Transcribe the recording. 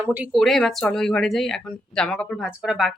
মোটামুটি করে এবার চলো ওই ঘরে যাই, এখন জামা কাপড় ভাঁজ করা বাকি।